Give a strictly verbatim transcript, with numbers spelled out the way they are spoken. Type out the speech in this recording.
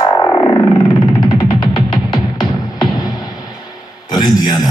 But in the end,